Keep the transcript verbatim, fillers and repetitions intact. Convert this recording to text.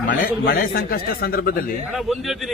ಮಳೆ ಮಳೆ ಸಂಕಷ್ಟ ಸಂದರ್ಭದಲ್ಲಿ ಅಣ್ಣ, ಒಂದ್ ಹೇಳ್ತೀನಿ.